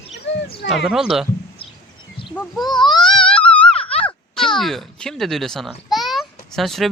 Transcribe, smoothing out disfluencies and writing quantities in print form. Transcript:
Arda ne oldu? Bu. Kim diyor? Kim dedi öyle sana? Sen süre.